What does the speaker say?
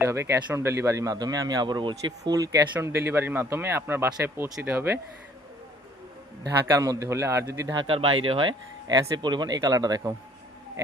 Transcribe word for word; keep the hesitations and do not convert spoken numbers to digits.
হবে cash on ডেলিভারির মাধ্যমে। আমি আবারও বলছি, full cash on ডেলিভারির মাধ্যমে আপনার বাসায় পৌঁছে দিতে হবে ঢাকার মধ্যে হলে। আর যদি ঢাকার বাইরে হয়, এস এ পরিবহন। এই কালারটা দেখো।